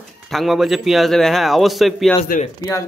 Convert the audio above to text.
ঠাকুমা বলছে পেঁয়াজ দেবে, হ্যাঁ অবশ্যই পেঁয়াজ দেবে, পেঁয়াজ।